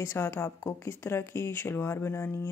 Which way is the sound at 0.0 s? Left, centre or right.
Left.